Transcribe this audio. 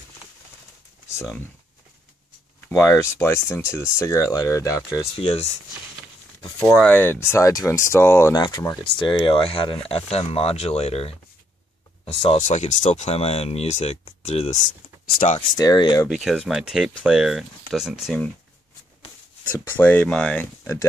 Some wires spliced into the cigarette lighter adapter. It's because before I decided to install an aftermarket stereo, I had an FM modulator installed so I could still play my own music through this stock stereo, because my tape player doesn't seem to play my